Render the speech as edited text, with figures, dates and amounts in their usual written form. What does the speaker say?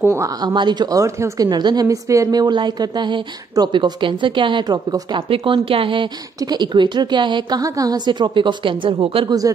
हमारी जो अर्थ है उसके नॉर्दर्न हेमिस्फीयर में वो लाई करता है। Tropic of cancer क्या है, ट्रॉपिक ऑफ कैप्रिकॉर्न क्या है, ठीक है, इक्वेटर क्या है, कहाँ कहाँ से tropic of cancer होकर गुजर।